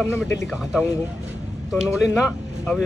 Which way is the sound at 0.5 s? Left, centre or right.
Centre.